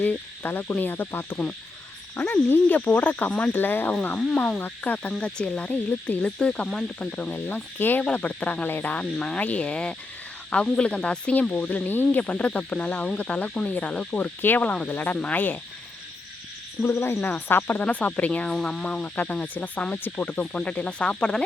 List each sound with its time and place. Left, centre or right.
0.0 s cricket: left
4.2 s insect: centre
4.6 s cricket: left
5.2 s insect: centre
7.3 s cricket: left
16.8 s speech: left
17.2 s cricket: left
17.8 s insect: left
19.0 s cricket: left